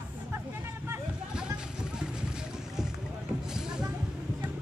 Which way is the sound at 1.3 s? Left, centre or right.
Centre.